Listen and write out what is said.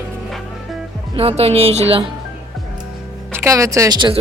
No to nieźle. Ciekawe, co jeszcze.